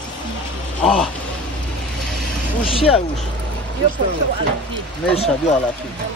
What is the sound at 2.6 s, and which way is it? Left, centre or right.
Speech, centre.